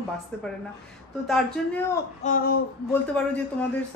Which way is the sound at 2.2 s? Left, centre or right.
Left.